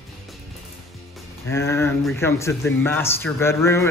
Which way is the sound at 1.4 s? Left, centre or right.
Centre.